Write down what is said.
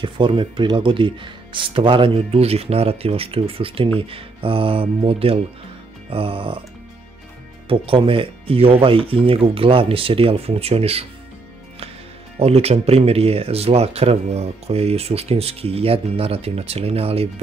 Forme prilagodi stvaranju dužih narativa, što je u suštini model po kome i ovaj i njegov glavni serijal funkcionišu. Odličan primjer je Zla krv, koja je suštinski jedna narativna celina, ali